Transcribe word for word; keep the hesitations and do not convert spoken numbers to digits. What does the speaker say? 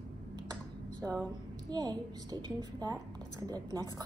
So yay, stay tuned for that. That's gonna be like the next.